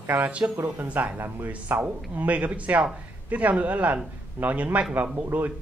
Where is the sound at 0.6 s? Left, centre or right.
Right.